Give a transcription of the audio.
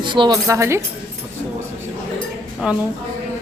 Слово взагалі? А ну.